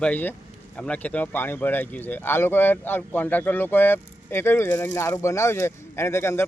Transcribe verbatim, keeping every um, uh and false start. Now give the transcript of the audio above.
ભાઈ છે, એમના ખેતરમાં પાણી ભરાઈ ગયું છે. આ લોકોએ, આ કોન્ટ્રાક્ટર લોકોએ એ કર્યું છે અને નારું બનાવ્યું છે, એને તકે અંદર.